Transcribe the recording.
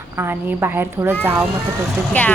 आणि बाहेर थोडं जावं म्हटलं तसं.